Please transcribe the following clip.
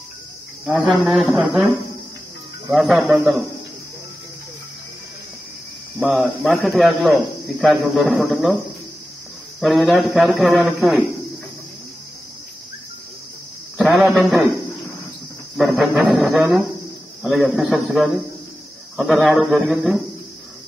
రాజాం నియోజకవర్గం, రాజాం మండలం మా మార్కెట్ యార్డ్లో ఈ కార్యక్రమం జరుపుకుంటున్నాం. మరి ఈనాటి కార్యక్రమానికి చాలా మంది మరి బెనిఫిషరీస్ కానీ అలాగే అఫీషియల్స్ కానీ అందరు రావడం జరిగింది.